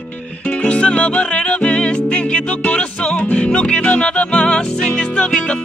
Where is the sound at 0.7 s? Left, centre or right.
Left.